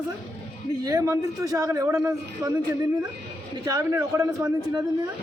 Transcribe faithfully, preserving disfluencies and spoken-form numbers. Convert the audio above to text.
Sir? నీ ఏ మంత్రిత్వ శాఖలు ఎవడన్నా స్పందించింది దీని మీద? నీ క్యాబినెట్ ఒకడన్నా స్పందించిందా దీని మీద?